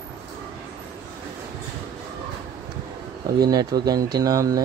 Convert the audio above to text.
अब ये network antenna हमने।